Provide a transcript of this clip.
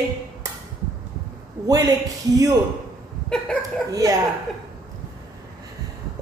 Really cute. Yeah.